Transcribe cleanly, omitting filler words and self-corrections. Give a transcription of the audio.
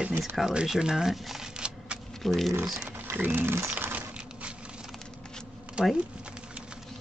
Getting these colors or not. Blues, greens, white.